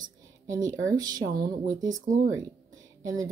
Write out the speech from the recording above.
And the earth shone with his glory. And the